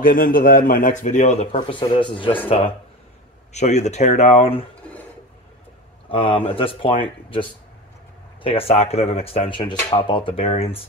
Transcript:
I'll get into that in my next video. The purpose of this is just to show you the teardown. At this point, just take a socket and an extension, just pop out the bearings.